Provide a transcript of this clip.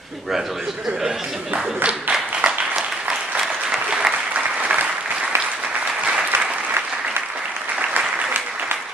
Congratulations, guys.